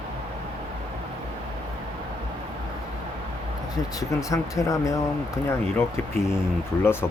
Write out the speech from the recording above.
사실 지금 상태라면 그냥 이렇게 빙 둘러서.